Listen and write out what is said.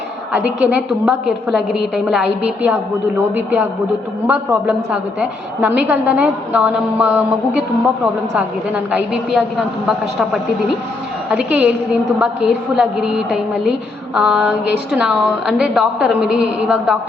ಅದಕ್ಕೇ ತುಂಬ ಕೇರ್ಫುಲ್ಲಾಗಿರಿ ಈ ಟೈಮಲ್ಲಿ. ಹೈ BP ಆಗ್ಬೋದು, ಲೋ BP ಆಗ್ಬೋದು, ತುಂಬ ಪ್ರಾಬ್ಲಮ್ಸ್ ಆಗುತ್ತೆ. ನಮಗಲ್ದೇ ನಮ್ಮ ಮಗುಗೆ ತುಂಬ ಪ್ರಾಬ್ಲಮ್ಸ್ ಆಗಿದೆ. ನನಗೆ ಹೈ BP ಆಗಿ ನಾನು ತುಂಬ ಕಷ್ಟಪಟ್ಟಿದ್ದೀನಿ. ಅದಕ್ಕೆ ಹೇಳ್ತಿದ್ದೀನಿ, ತುಂಬ ಕೇರ್ಫುಲ್ಲಾಗಿರಿ ಈ ಟೈಮಲ್ಲಿ. ಎಷ್ಟು ನಾವು ಅಂದರೆ ಡಾಕ್ಟರ್ ಇವಾಗ ಡಾಕ್ಟರ್.